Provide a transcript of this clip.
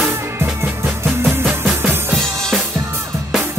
(no speech)